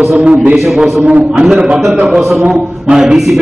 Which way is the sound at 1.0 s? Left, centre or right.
Right.